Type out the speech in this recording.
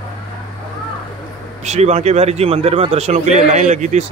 श्री बांके बिहारी जी मंदिर में दर्शनों के लिए लाइन लगी थी।